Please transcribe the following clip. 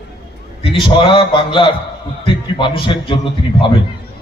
তিনি সারা বাংলার প্রত্যেকটি মানুষের জন্য তিনি ভাবেন।